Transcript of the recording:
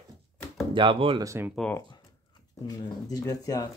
Diavol, sei un po' un disgraziato.